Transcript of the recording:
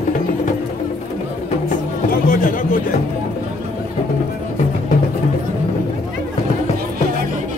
Don't go there, don't go there.